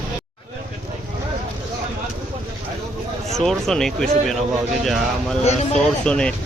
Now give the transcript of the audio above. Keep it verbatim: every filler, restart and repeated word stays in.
સોળસો ને એકવીસ રૂપિયાનો ભાવ છે. આ માલના સોળસો ને.